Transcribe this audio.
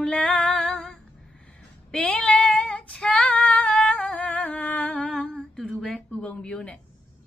လာပင်လေချာတူတူပဲပူပုံပြိုးနဲ့။